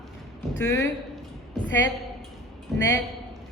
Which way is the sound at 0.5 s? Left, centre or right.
Centre.